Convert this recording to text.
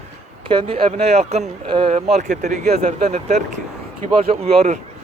Kendi evine yakın marketleri gezer, deneter, kibarca uyarır.